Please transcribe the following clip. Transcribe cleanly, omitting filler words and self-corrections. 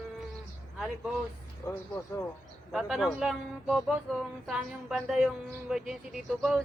Ali, boss. Oh, boss, oh. Tatanong lang po, boss, kung saan yung banda yung emergency dito, boss.